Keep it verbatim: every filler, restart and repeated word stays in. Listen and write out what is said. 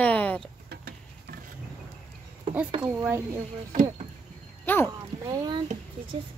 Let's go right over here. No. Oh man, you just.